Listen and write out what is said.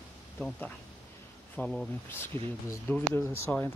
Então tá. Falou, meus queridos. Dúvidas é só entrar.